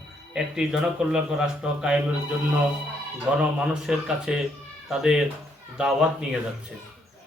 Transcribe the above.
একটি জনকল্যাণকর রাষ্ট্র কায়েমের জন্য গণমানুষের কাছে তাদের দাওয়াত নিয়ে যাচ্ছে।